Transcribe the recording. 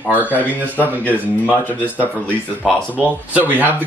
Archiving this stuff and get as much of this stuff released as possible. So we have the